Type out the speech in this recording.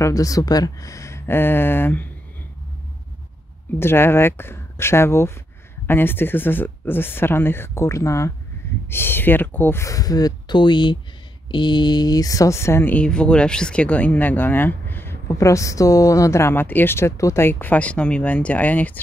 Naprawdę super drzewek, krzewów, a nie z tych zasranych kurna świerków, tui i sosen i w ogóle wszystkiego innego, nie? Po prostu, no dramat. I jeszcze tutaj kwaśno mi będzie, a ja nie chcę,